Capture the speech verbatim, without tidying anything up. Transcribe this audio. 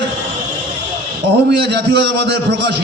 অহমিয়া জাতীয়তাবাদের প্রকাশ।